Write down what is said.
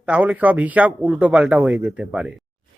তাহলে সব হিসাব উল্টোপাল্টা হয়ে যেতে পারে।